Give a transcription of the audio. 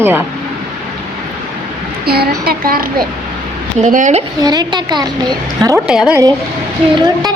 ഇരട്ടക്കാർഡ്. എന്താണ്? ഇരട്ടക്കാർഡ്. അറോട്ടെ, അതാര്? ഇരട്ട.